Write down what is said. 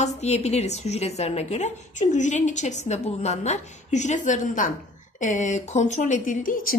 Az diyebiliriz hücre zarına göre. Çünkü hücrenin içerisinde bulunanlar hücre zarından kontrol edildiği için.